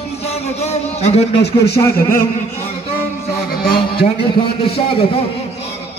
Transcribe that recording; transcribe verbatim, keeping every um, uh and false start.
স্বাগতম। শঙ্কর নস্কর স্বাগতম। স্বাগতম, স্বাগতম। জাহাঙ্গীর খান স্বাগতম।